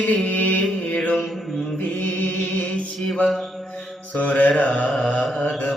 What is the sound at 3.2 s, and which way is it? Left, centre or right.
Mantra, centre.